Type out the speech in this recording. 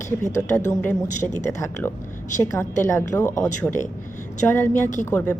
ভেতরটা দুমড়ে মুচড়ে দিতে থাকলো। সে কাঁদতে লাগলো অঝরে। জয়নাল মিয়া কি করবে?